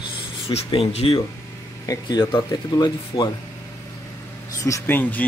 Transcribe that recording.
Suspendi, ó. Aqui, já tá até aqui do lado de fora. Suspendi.